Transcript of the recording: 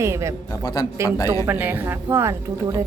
แบบ แต่เพราะท่าน เต็มตัวปานใดค่ะพ่อถูๆ